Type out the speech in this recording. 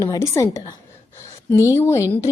Anganwadi centre. ನೀವು entry.